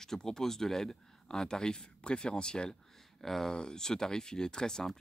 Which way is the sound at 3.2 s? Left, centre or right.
Centre.